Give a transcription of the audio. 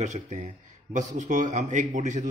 कर सकते हैं। बस उसको हम एक बॉडी से।